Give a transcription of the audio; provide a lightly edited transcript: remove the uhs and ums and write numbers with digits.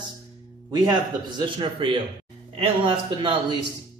We have the positioner for you. And last but not least,